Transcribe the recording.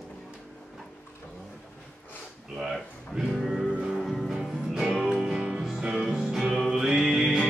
Black River flows so slowly.